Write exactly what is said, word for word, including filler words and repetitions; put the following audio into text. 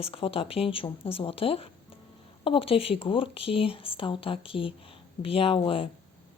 Jest kwota pięć złotych. Obok tej figurki stał taki biały.